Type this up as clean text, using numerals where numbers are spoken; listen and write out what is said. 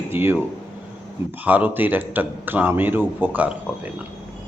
দিয়েও ভারতের একটা গ্রামেরও উপকার হবে না।